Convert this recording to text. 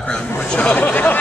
Which